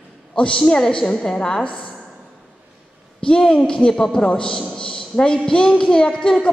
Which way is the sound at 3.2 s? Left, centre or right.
Centre.